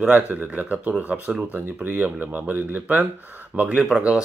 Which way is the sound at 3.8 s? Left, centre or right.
Centre.